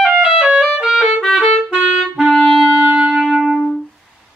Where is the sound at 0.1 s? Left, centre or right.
Centre.